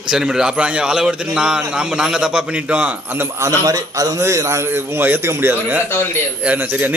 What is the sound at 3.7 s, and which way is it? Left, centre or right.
Speech, right.